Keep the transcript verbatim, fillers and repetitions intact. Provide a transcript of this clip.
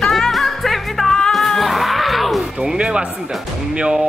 재미다. 동묘에 왔습니다. 동묘.